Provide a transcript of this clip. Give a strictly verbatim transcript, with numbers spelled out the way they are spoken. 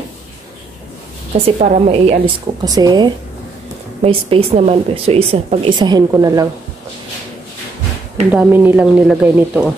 Kasi para maialis ko. Kasi may space naman. So, isa, pag-isahin ko na lang. Ang dami nilang nilagay nito. Oh.